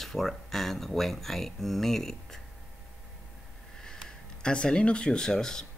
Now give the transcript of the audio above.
For and when I need it. As a Linux user,